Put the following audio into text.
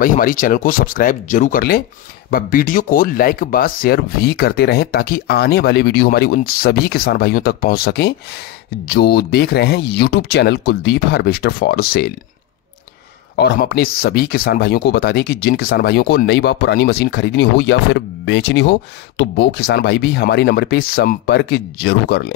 भाई हमारी चैनल को सब्सक्राइब जरूर कर लें, वीडियो को लाइक व शेयर भी करते रहें ताकि आने वाले वीडियो हमारी उन सभी किसान भाइयों तक पहुंच सकें जो देख रहे हैं YouTube channel Kuldeep harvester for sale. और हम अपने सभी किसान भाइयों को बता दें कि जिन किसान भाइयों को नई व पुरानी मशीन खरीदनी हो या फिर बेचनी हो तो वो किसान भाई भी हमारे नंबर पे संपर्क जरूर कर लें।